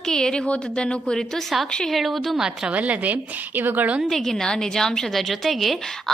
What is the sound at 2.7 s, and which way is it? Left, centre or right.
Speech, right.